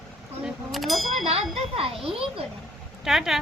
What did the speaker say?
অন্য সময় দাঁত দেখায় এই করে। টাটা।